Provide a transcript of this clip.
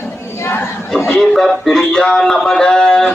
தீப பிரியா நமக.